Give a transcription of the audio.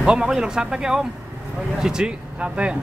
Om, aku nyeluk sate ya, Om. Oh iya. Siji sate.